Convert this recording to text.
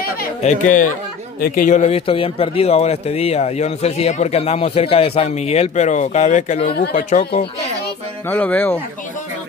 Es que yo lo he visto bien perdido ahora este día. Yo no sé si es porque andamos cerca de San Miguel, pero cada vez que lo busco a Choco, no lo veo.